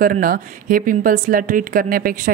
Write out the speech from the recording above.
करणं हे पिंपल्सला ट्रीट करण्यापेक्षा.